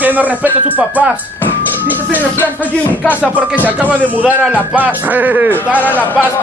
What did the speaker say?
Que no respeta a sus papás. Dice en el plan, estoy en mi casa porque se acaba de mudar a La Paz. Mudar a La Paz.